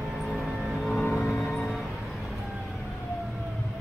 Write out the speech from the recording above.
(no speech)